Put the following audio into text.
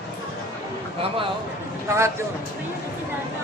Tama, oh. Lahat yun.